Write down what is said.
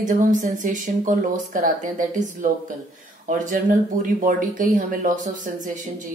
जब हम सेंसेशन को लॉस कराते हैं that is local, और जनरल पूरी बॉडी का ही हमें loss of sensation चाहिए।